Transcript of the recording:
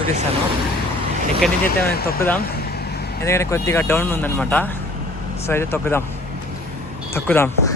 చూపిస్తాను. ఇక్కడి నుంచి అయితే మనం తొక్కుదాం, ఎందుకంటే కొద్దిగా డౌన్ ఉందన్నమాట. సో అయితే తొక్కుదాం.